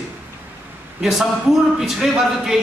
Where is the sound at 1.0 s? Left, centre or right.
Centre.